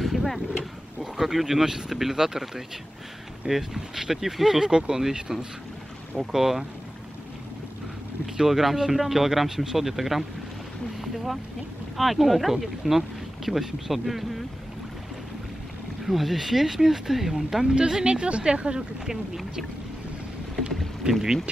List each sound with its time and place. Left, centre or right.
0.0 s a sound: centre
1.1 s speech: centre
8.4 s speech: centre
11.0 s boat: centre
12.0 s speech: centre
16.0 s speech: centre
17.7 s speech: right
21.1 s speech: centre